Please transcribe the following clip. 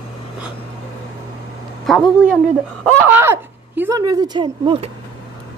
Probably under the... Ah! He's under the tent. Look.